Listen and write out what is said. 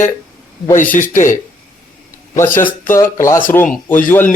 वैशिष्ट्ये: प्रशस्त क्लासरूम, उज्ज्वल.